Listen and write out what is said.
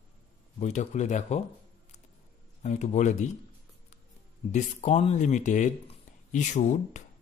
বইটা খুলে দেখো, আমি একটু বলে দিই। Discon Limited issued.